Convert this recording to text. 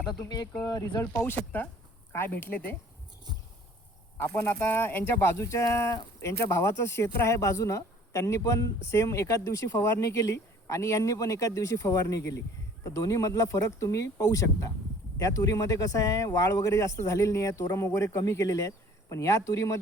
आता तुम्ही एक रिझल्ट पाहू शकता काय भेटले ते. आपण आता यांच्या बाजूच्या, यांच्या भावाचं क्षेत्र आहे बाजूनं, त्यांनी पण सेम एकाच दिवशी फवारणी केली आणि यांनी पण एकाच दिवशी फवारणी केली, तर दोन्हीमधला फरक तुम्ही पाहू शकता. त्या तुरीमध्ये कसं आहे, वाढ वगैरे जास्त झालेली नाही आहे, तोरम वगैरे कमी केलेले आहेत, पण या तुरीमध्ये.